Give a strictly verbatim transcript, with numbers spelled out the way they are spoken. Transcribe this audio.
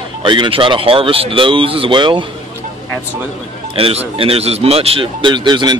Are you gonna try to harvest those as well? Absolutely. And there's and there's as much there's there's an